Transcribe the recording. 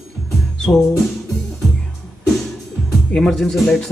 So emergency lights.